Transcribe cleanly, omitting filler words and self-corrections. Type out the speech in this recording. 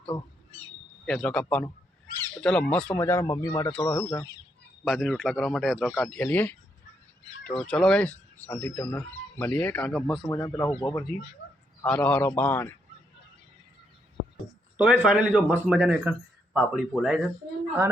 તો એદરો કાપવાનો. તો ચલો, મસ્ત મજાનો મમ્મી માટે થોડો શું છે, બાજરી રોટલા કરવા માટે એદરો કાઢી લઈએ. તો ચલો ગાઈસ, શાંતિ તમને મળીએ, કારણ કે મસ્ત મજાના પેલા ઊભો પરથી હારો હારો બાણ. તો ગાઈસ, ફાઇનલી જો મસ્ત મજાનો એક પાપડી પોલાય છે. અને.